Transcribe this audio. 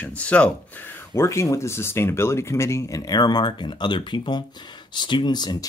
So, working with the Sustainability Committee and Aramark and other people, students and